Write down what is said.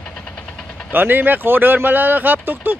ตอนนี้แมคโครเดินมาแล้วนะครับ ตุ๊กตุ๊ก